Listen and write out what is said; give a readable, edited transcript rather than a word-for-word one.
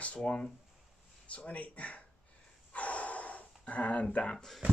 Last one, 20, and down.